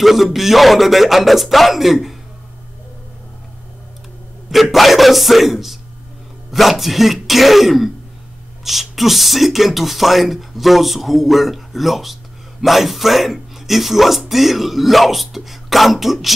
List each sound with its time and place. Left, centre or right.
0.0 s speech: centre
4.5 s a man's voice: centre